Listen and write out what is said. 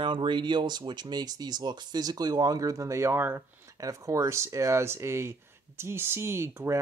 radials, which makes these look physically longer than they are. And of course, as a DC